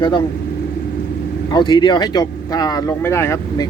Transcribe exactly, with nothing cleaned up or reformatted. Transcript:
ก็ต้อง เอาทีเดียวให้จบถ้าลงไม่ได้ครับนี่